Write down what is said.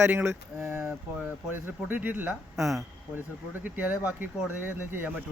കാര്യങ്ങൾ? Police report കിട്ടിയിട്ടില്ല. Police report കിട്ടിയാലേ ബാക്കി കോടതിയിൽ എന്തെങ്കിലും ചെയ്യാൻ പറ്റുള്ളൂ.